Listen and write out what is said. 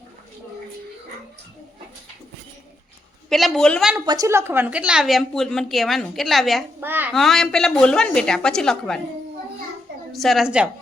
પેલા બોલવાનું, પછી લખવાનું. કેટલા આવ્યા એમ મને કહેવાનું. કેટલા આવ્યા? હા, એમ પેલા બોલવાનું બેટા, પછી લખવાનું. સરસ, જાઓ.